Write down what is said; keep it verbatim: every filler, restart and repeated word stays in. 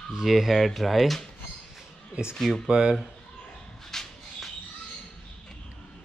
ये है ड्राई, इसके ऊपर।